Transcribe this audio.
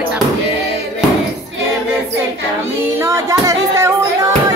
Pierdes el camino. Ya le diste uno.